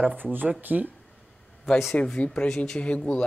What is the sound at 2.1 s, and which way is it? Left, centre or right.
Speech, centre.